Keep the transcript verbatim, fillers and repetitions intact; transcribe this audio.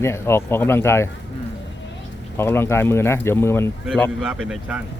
เนี่ยออกออกกำลังกาย ออกกำลังกายมือนะ เดี๋ยวมือมัน ไม่ได้ ล็อก เป็นว่าเป็นนายช่าง